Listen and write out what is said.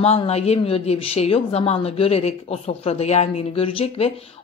Zamanla yemiyor diye bir şey yok. Zamanla görerek o sofrada yendiğini görecek ve